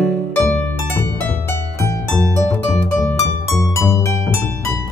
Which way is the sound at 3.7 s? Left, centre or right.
Left.